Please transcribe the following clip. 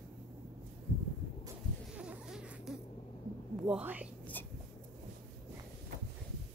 What?